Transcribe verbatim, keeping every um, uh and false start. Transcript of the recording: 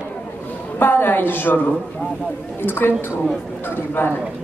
Baraye ijoro, nitwe turibara.